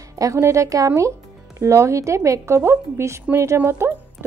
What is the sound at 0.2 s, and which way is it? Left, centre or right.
A woman's voice, right.